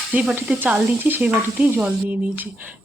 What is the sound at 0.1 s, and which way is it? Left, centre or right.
Speech, right.